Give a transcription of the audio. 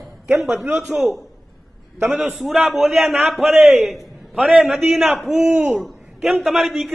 કેમ બદલો છો તમે? તો સુરા બોલ્યા ના ફરે, ફરે નદીના પૂર. કેમ તમારી દીકરી?